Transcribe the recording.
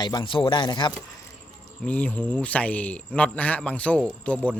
บังโซ่ได้นะครับ มีหูใส่น็อตนะฮะบังโซ่ตัวบน